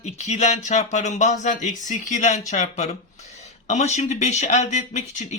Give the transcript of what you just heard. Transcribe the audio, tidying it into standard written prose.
2 ile çarparım, bazen eksi 2 ile çarparım. Ama şimdi 5'i elde etmek için